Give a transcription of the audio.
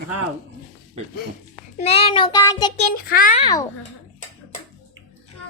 ข้าว แม่หนูกำลังจะกินข้าว